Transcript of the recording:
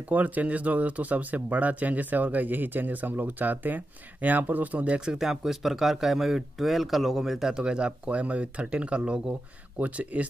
एक और चेंजेस दोस्तों, सबसे बड़ा चेंजेस है और यही चेंजेस हम लोग चाहते हैं। यहाँ पर दोस्तों देख सकते हैं आपको इस प्रकार का MIUI 12 का लोगो मिलता है। तो गाइस आपको MIUI 13 का लोगो कुछ इस